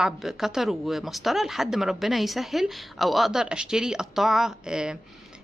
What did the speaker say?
بكتر ومسطره لحد ما ربنا يسهل أو أقدر اشتري قطاعه.